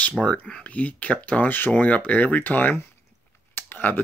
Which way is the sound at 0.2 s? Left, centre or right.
Centre.